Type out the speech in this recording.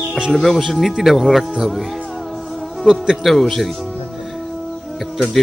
আসলে ব্যবসার নীতিটা ভালো রাখতে হবে প্রত্যেকটা ব্যবসারই। একটা।